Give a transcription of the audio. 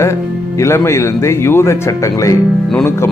இளமையிலிருந்தே யூத சட்டங்களை நுணுக்கமாக.